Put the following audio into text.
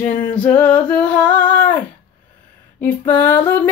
Of the heart, you followed me.